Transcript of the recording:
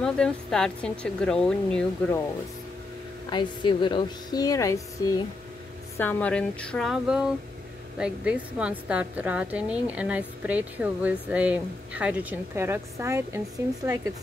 Some of them starting to grow new growth. I see little here, I see some are in trouble. Like this one start rotting, and I sprayed her with a hydrogen peroxide, and seems like it's